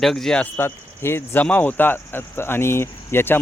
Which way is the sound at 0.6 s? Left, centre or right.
Left.